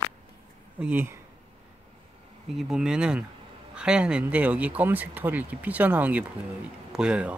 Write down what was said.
여기 보면은 하얀 애인데 여기 검은색 털이 이렇게 삐져나온 게 보여요.